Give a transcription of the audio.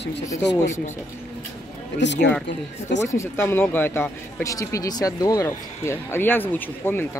180. Это яркий. 180 там много, это почти 50 долларов. Я озвучу в комментах.